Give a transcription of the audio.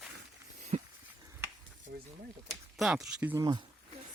Ви знімаєте, так? Та, трошки знімаю.